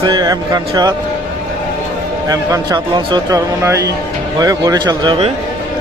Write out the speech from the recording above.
M খান 7, M খান 7 launch Charmonai হয়ে বরিশাল যাবে।